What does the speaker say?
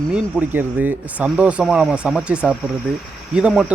மீன் பிடிக்கிறது, சந்தோஷமாக நம்ம சமைச்சு சாப்பிட்றது, இதை மட்டும்.